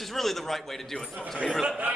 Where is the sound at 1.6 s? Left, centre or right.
Right.